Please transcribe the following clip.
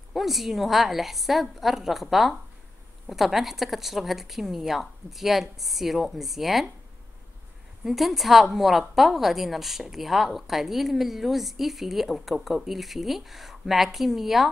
ونزينوها على حساب الرغبة، وطبعا حتى كتشرب هاد الكمية ديال ال sirop مزيان. ندهنتها بمربى وغادي نرش عليها القليل من اللوز effilé أو كاوكاو effilé مع كمية.